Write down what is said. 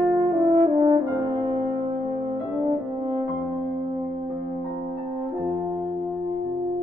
(no speech)